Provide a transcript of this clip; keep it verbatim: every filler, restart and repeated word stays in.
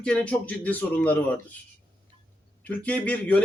Türkiye'nin çok ciddi sorunları vardır. Türkiye bir yönetim